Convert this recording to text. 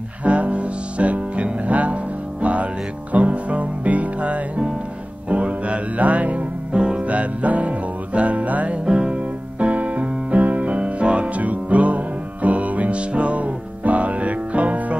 Half, second half, Polly come from behind. Hold that line, hold that line, hold that line. Far to go, going slow, Polly come from.